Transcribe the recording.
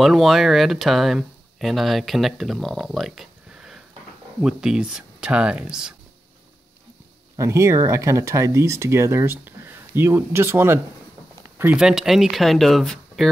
One wire at a time, and I connected them all like with these ties. On here, I kind of tied these together. You just want to prevent any kind of